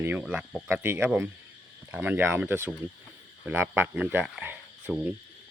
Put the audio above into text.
นิ้วหลักปกติครับผม ถ้ามันยาวมันจะสูง เวลาปักมันจะสูง